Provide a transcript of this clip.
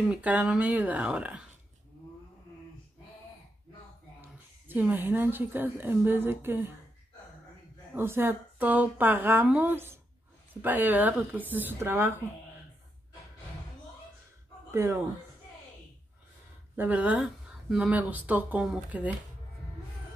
Mi cara no me ayuda ahora. ¿Se imaginan, chicas? En vez de que, o sea, todo pagamos. Se pague, ¿verdad? Pues es su trabajo. Pero la verdad, no me gustó cómo quedé.